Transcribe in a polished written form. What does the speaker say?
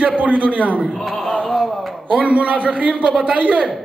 पूरी दुनिया में। उन मुनाफिकीन को बताइए।